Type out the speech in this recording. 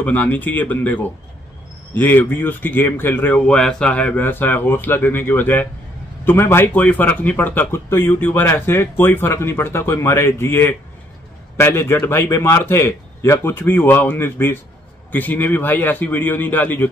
बनानी चाहिए बंदे को। ये व्यूज की गेम खेल रहे हो, वो ऐसा है वैसा है, हौसला देने की बजाय तुम्हें भाई कोई फर्क नहीं पड़ता। कुछ तो यूट्यूबर ऐसे, कोई फर्क नहीं पड़ता कोई मरे जिए। पहले जट भाई बीमार थे या कुछ भी हुआ 19-20, किसी ने भी भाई ऐसी वीडियो नहीं डाली जो।